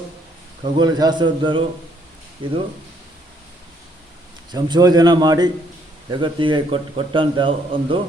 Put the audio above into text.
ಖಗೋಳಶಾಸ್ತ್ರಜ್ಞರು ಇದು ಸಂಶೋಧನೆ ಮಾಡಿ ಜಗತ್ತಿಗೆ ಕೊಟ್ಟಂಥ ಒಂದು.